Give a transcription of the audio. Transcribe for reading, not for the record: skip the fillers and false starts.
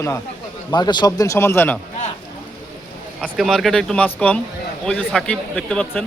না, মার্কেট সব দিন সমান যায় না। আজকে মার্কেটে একটু মাছ কম। ওই যে সাকিব দেখতে পাচ্ছেন।